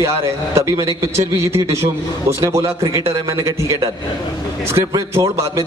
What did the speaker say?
प्यार है। तभी मैंने एक पिक्चर भी की थी डिशुम, उसने बोला क्रिकेटर है, मैंने कहा ठीक है डन, स्क्रिप्ट छोड़ बाद में।